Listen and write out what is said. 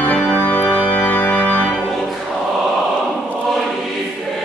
(no speech)